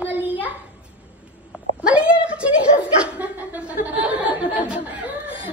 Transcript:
Malia? Malia, nakatsinilas ka!